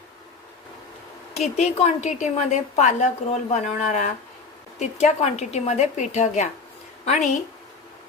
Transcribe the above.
किती क्वांटिटीमध्ये पालक रोल बनवणार आहात तितक्या क्वांटिटीमध्ये पिठं घ्या आणि.